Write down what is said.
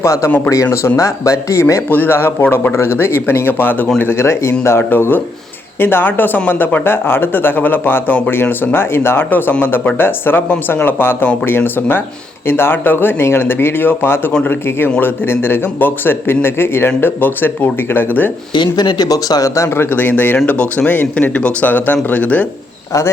பார்த்தோம் அப்படின்னு சொன்னால் பட்டியுமே புதிதாக போடப்பட்டிருக்குது. இப்போ நீங்கள் பார்த்து கொண்டிருக்கிற இந்த ஆட்டோவுக்கு. இந்த ஆட்டோ சம்பந்தப்பட்ட அடுத்த தகவலை பார்த்தோம் அப்படின்னு சொன்னால், இந்த ஆட்டோ சம்பந்தப்பட்ட சிறப்பம்சங்களை பார்த்தோம் அப்படின்னு சொன்னால், இந்த ஆட்டோவுக்கு நீங்கள் இந்த வீடியோ பார்த்து கொண்டிருக்கீங்க, உங்களுக்கு தெரிந்திருக்கும். பாக்ஸெட் பின்னுக்கு இரண்டு பாக்ஸெட் பூட்டி கிடக்குது. இன்ஃபினிட்டி பாக்ஸாகத்தான் இருக்குது. இந்த இரண்டு பாக்ஸுமே இன்ஃபினிட்டி பாக்ஸாகத்தான் இருக்குது. அதே.